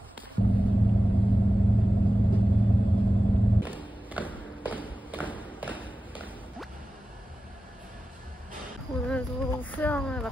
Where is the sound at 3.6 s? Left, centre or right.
Centre.